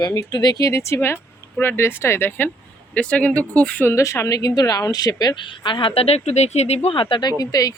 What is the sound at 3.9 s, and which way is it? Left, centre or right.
Speech, left.